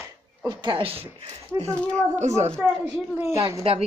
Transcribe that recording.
Ukáž. Mi to měla Pozor. Zapnuté židli. Tak, David.